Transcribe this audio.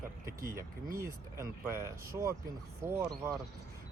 Такі як Міст, НП Шопінг, Форвард.